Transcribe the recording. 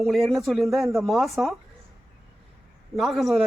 உங்களுக்கு ஏற்கனவே சொல்லியிருந்தேன், இந்த மாதம் நாகம.